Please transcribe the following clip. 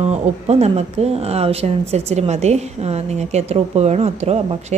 ഉപ്പ് നമുക്ക് ആവശ്യമനുസരിച്ചിട്ട് മതി. നിങ്ങൾക്ക് എത്ര ഉപ്പ് വേണോ അത്ര. പക്ഷേ